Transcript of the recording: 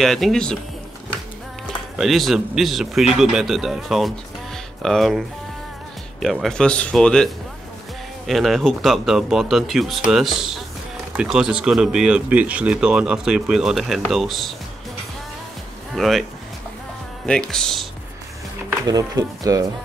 Yeah, I think this is a pretty good method that I found. Yeah, I first fold it and I hooked up the bottom tubes first because it's going to be a bitch later on after you put in all the handles. Right, next I'm gonna put the